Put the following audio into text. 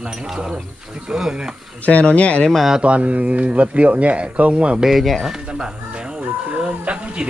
Xe nó nhẹ đấy mà, toàn vật liệu nhẹ không mà bê nhẹ lắm. Căn bản là thằng bé nó ngồi được chưa? Chắc cũng chỉ.